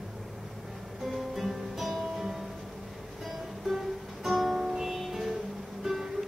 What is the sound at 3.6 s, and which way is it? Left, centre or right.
Music, centre.